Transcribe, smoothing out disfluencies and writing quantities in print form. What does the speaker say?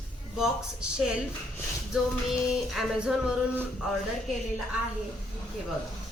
Box shelf, जो मी ॲमेझॉनवरून order केलेला आहे. हे बघा.